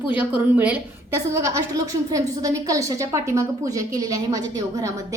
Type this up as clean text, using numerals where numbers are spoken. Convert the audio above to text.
पूजा करून मिळेल. त्यासुद्धा बघा, अष्टलक्ष्मी फ्रेमची सुद्धा मी कलशाच्या पाठीमागं पूजा केलेली आहे माझ्या देवघरामध्ये.